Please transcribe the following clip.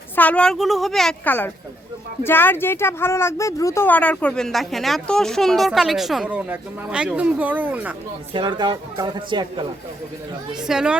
সালোয়ারগুলো হবে এক কালার। যার যেটা ভালো লাগবে দ্রুত অর্ডার করবেন। দেখেন এত সুন্দর কালেকশন, একদম বড় ওড়না। সেলার কালার থাকছে এক কালার। সালোয়ার।